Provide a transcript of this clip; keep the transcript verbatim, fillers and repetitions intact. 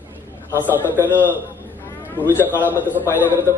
हा सातत्यानं पूर्वीच्या काळामध्ये तसं पाहिलं गेलं तर.